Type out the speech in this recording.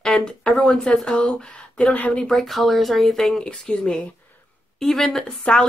And everyone says, oh, they don't have any bright colors or anything. Excuse me. Even